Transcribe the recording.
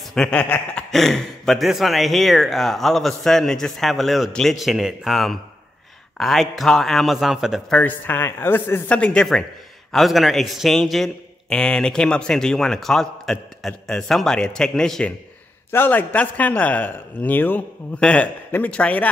But this one right here, all of a sudden, it just have a little glitch in it. I call Amazon for the first time. It's something different. I was gonna exchange it, and it came up saying, do you want to call somebody, a technician? So I was like, that's kind of new. Let me try it out.